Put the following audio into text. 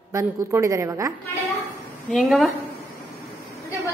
ಬಂದು ಕೂತ್ಕೊಂಡಿದ್ದಾರೆ ಇವಾಗ. ಹೆಂಗವ?